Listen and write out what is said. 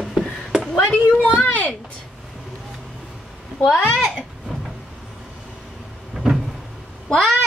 What do you want? What? What?